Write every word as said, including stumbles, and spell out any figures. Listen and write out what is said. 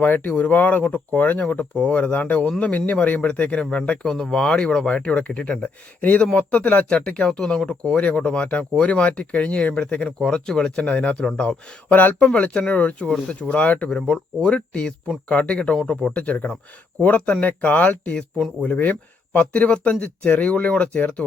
വഴറ്റി ഒരുപാട് അങ്ങോട്ട് കുഴഞ്ഞങ്ങോട്ട് പോകരുത്. അതാണ്ട് ഒന്ന് മിന്നി മറിയുമ്പോഴത്തേക്കിനും വെണ്ടയ്ക്ക ഒന്ന് വാടി ഇവിടെ വഴറ്റി ഇവിടെ കിട്ടിയിട്ടുണ്ട്. ഇനി ഇത് മൊത്തത്തിൽ ആ ചട്ടിക്കകത്തു നിന്ന് അങ്ങോട്ട് കോരി അങ്ങോട്ട് മാറ്റാം. കോരി മാറ്റി കഴിഞ്ഞ് കഴിയുമ്പോഴത്തേക്കിനും കുറച്ച് വെളിച്ചെണ്ണ അതിനകത്തിലുണ്ടാവും. ഒരല്പം വെളിച്ചെണ്ണ ഒഴിച്ചു കൊടുത്ത് ചൂടായിട്ട് വരുമ്പോൾ ഒരു ടീസ്പൂൺ കടുകിട്ട് അങ്ങോട്ട് പൊട്ടിച്ചെടുക്കണം. കൂടെ തന്നെ കാൽ ടീസ്പൂൺ ഉലുവയും പത്തിരുപത്തഞ്ച് ചെറിയുള്ളിയും കൂടെ ചേർത്ത്.